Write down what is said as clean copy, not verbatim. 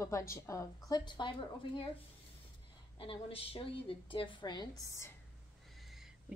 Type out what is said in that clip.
A bunch of clipped fiber over here, and I want to show you the difference.